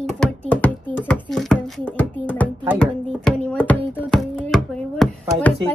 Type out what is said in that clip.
14, 15, 16, 17, 18, 19, Higher. 20, 21, 22, 23, 24, 5, 6.